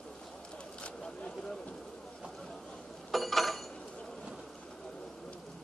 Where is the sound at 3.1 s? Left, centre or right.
Centre.